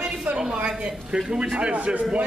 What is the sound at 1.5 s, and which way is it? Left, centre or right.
Speech, right.